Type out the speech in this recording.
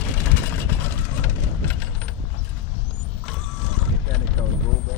Mechanical robot.